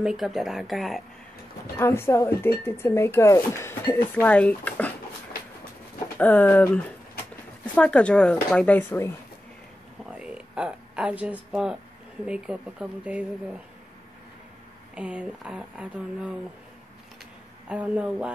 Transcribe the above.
Makeup that I got. I'm so addicted to makeup. It's like a drug, like basically. Like, I just bought makeup a couple days ago, and I don't know why.